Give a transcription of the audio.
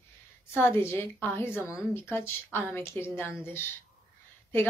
Sadece ahir zamanın birkaç alametlerindendir.